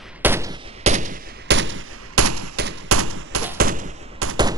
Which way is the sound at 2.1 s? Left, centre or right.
Right.